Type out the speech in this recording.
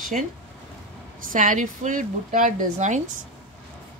Saree full butta designs.